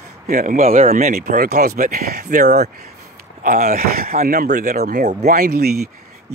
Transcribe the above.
Yeah, well, there are many protocols, but there are a number that are more widely